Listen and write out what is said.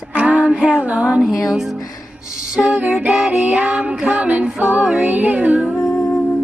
I'm hell on heels. Sugar daddy, I'm coming for you.